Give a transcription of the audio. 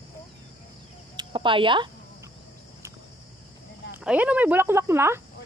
Papaya? Ayan, oh, may bulaklak na.